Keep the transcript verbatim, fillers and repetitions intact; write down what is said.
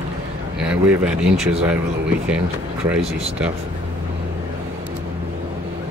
Yeah, we've had inches over the weekend. Crazy stuff.